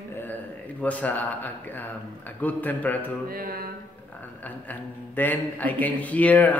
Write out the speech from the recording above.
It was a good temperature. Yeah. And then I came here.